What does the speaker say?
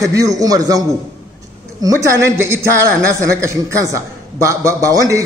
Kabiru Umar Zango, mutanen da itara nasa na ƙashin kansa, ba wanda ya.